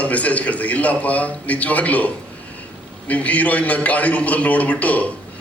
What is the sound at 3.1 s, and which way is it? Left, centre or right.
A man's voice, left.